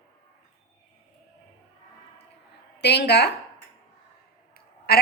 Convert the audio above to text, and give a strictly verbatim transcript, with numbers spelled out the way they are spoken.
தேங்காய்.